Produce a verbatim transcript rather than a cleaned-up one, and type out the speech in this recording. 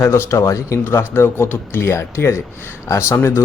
সাড়ে দশটা বাজে, কিন্তু রাস্তা কত ক্লিয়ার, ঠিক আছে। আর সামনে।